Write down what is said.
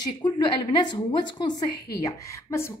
كله البنات هو تكون صحية، ما.